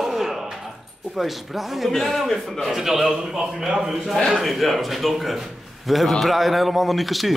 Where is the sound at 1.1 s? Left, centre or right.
Centre.